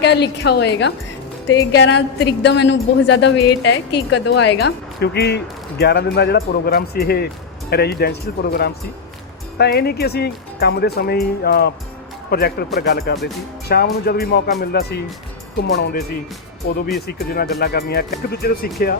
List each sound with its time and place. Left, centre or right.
0.0 s a woman's voice: left